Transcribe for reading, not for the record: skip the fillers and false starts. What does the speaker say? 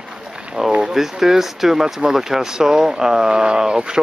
Oh, visitors to Matsumoto Castle.